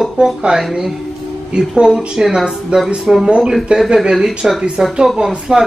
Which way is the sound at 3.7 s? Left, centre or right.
Right.